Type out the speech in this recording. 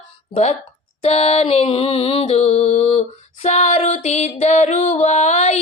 ಭಕ್ತನೆಂದು ಸಾರುತ್ತಿದ್ದರು.